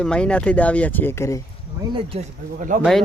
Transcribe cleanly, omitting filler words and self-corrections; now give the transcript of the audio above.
મહિનાથી જ આવ્યા છીએ ઘરે. મહિને જ જશે. મહિના.